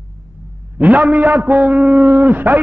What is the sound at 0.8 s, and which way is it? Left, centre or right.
A man's voice, centre.